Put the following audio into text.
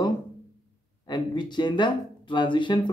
And we change the transition.